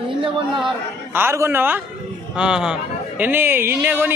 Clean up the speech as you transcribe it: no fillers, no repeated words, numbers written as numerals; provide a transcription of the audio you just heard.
6 కొన్నావా? ఎన్ని ఇన్నే కొని?